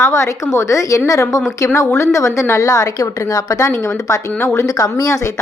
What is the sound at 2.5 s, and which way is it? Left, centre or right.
A woman's voice, left.